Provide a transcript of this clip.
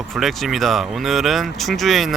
블랙지입니다. 오늘은 충주에 있는